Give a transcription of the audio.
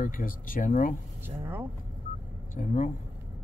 Because general. General. General.